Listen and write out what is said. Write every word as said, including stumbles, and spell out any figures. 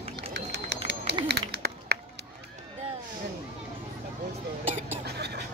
The.